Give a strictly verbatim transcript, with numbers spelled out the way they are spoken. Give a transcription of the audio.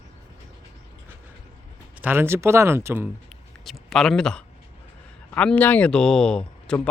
다른 집보다는 좀 빠릅니다. 암양에도 좀.